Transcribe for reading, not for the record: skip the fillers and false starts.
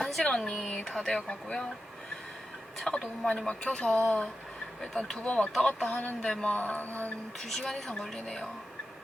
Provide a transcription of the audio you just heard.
1시간이 다 되어 가고요. 차가 너무 많이 막혀서 일단 두 번 왔다 갔다 하는 데만 한 2시간 이상 걸리네요.